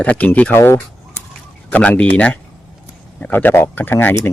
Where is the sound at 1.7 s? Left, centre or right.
Centre.